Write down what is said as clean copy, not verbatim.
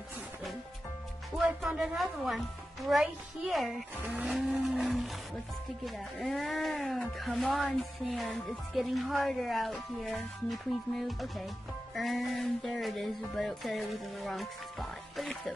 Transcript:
Oh, I found another one right here. Let's dig it out. Come on, sand. It's getting harder out here. Can you please move? Okay. And there it is, but it said it was in the wrong spot. But it's